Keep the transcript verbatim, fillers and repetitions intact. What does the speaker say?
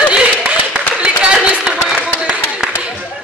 В лікарні з тобою були.